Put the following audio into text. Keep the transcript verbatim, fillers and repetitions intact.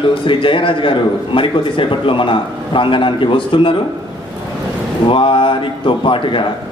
శ్రీ జయరాజ్ గారు మరికొద్దిసేపట్లో మన ప్రాంగణానికి వస్తున్నారు. వారితో పాటుగా.